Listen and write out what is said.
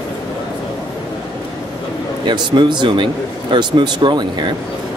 You have smooth zooming, or smooth scrolling here.